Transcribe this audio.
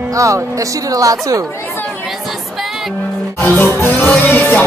Oh, and she did a lot too.